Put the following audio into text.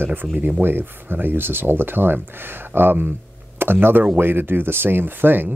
For medium wave, and I use this all the time. Another way to do the same thing.